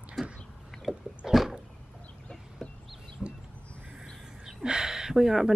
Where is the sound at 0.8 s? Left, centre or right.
Centre.